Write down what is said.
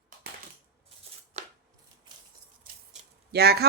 อย่าเข้า